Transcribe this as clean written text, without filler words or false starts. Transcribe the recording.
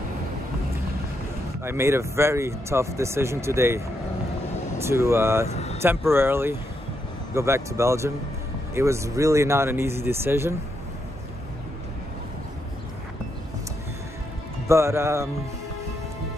I made a very tough decision today to temporarily go back to Belgium. It was really not an easy decision. But